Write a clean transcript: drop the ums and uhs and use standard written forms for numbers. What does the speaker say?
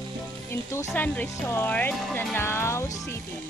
Intusan Resort, Danao City.